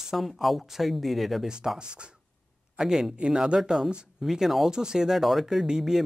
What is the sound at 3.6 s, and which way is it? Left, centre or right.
Speech, centre.